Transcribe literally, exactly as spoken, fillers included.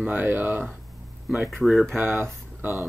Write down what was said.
My uh, my career path. Um,